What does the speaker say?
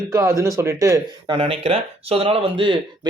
இருக்காதுன்னு சொல்லிட்டு நான் நினைக்கிறேன். ஸோ அதனால வந்து.